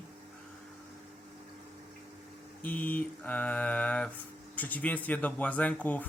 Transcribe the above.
I w przeciwieństwie do błazenków.